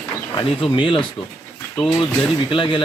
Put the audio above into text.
आणि जो मेल असतो तो जरी विकला गेला.